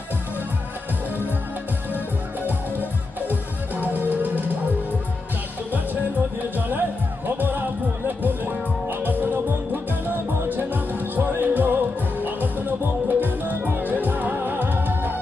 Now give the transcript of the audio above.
চাঁদ ডুবেছে নদীর জলে, ভোমরা ফুলে ফুলে, আমার কোনো বন্ধু কেন বোঝে না শৈল, আমার কোনো বন্ধু কেন বোঝে না।